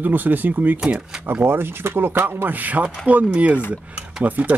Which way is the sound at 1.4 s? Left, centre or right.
Right.